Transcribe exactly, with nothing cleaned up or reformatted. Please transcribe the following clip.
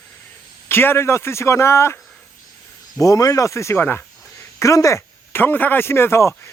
기아를 더 쓰시거나 몸을 더 쓰시거나. 그런데 경사가 심해서